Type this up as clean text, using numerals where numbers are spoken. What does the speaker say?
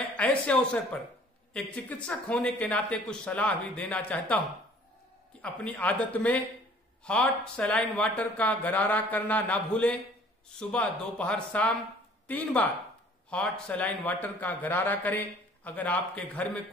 ऐसे अवसर पर एक चिकित्सक होने के नाते कुछ सलाह भी देना चाहता हूं कि अपनी आदत में hot saline water का गरारा करना ना भूलें। सुबह, दोपहर, शाम 3 बार hot saline water का गरारा करें। अगर आपके घर में